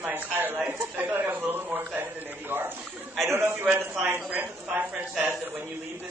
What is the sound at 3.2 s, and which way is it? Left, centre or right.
Speech, right.